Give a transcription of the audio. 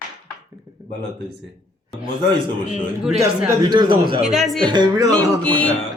ভালো তো হইছে, মজা হইছে অবশ্যই। গুড়ের চা। মিঠা তো মজা। এটা আছে নিমকি।